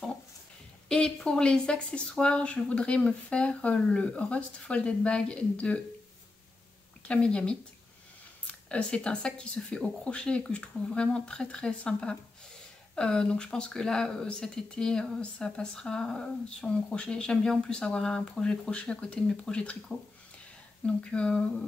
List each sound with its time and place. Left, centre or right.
0.8 s speech: centre
7.1 s speech: centre
20.8 s speech: centre